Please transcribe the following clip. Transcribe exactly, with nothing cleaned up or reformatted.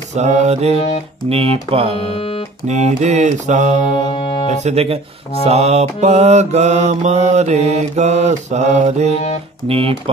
सा रे नी पा नी रे सा। ऐसे देखें, सा पा गा मा रे गा सा रे नी पा।